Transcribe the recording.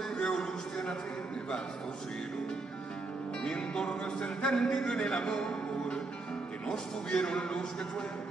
Veo luz tierra firme, vasto cielo. Mi entorno está entendido en el amor que nos tuvieron los que fueron.